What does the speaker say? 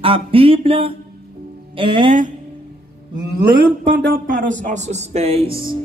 A Bíblia é lâmpada para os nossos pés.